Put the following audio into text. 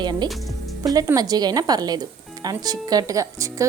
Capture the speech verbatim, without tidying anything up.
పుల్లటి మజ్జిగ అయినా పర్లేదు. అండ్ చిక్కటిగా చిక్క.